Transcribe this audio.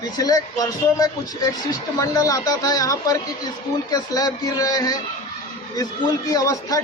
पिछले वर्षों में कुछ एक शिष्टमंडल आता था यहाँ पर कि स्कूल के स्लैब गिर रहे हैं, स्कूल की अवस्था।